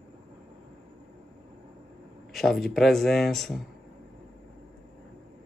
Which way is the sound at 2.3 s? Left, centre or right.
Centre.